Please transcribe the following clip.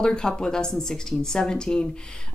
Cup with us in 16-17.